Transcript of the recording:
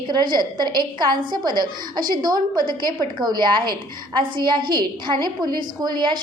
एक रजत तर एक कांस्य पदक अशी दोन पदके पटकावली आहेत. आसिया ही ठाणे पोलीस स्कूल या.